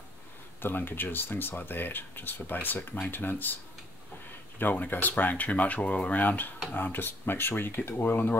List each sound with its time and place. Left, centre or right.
0.6 s speech: left
4.6 s speech: left